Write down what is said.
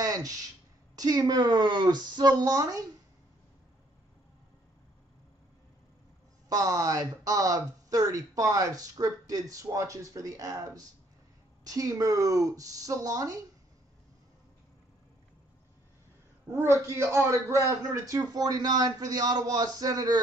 Teemu Selanne. 5 of 35 scripted swatches for the Avs. Teemu Selanne. Rookie autograph number 249 for the Ottawa Senators.